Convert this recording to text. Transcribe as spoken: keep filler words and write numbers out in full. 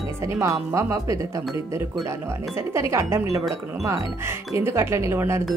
అనేసి అని మా అమ్మ మా పెద్ద తమ్ముడు ఇద్దరు కూడాను అనేసి అని దానికి అడ్డం నిలబడకుండా మా ఆయన ఎందుకు అట్లా నిలబడినారు.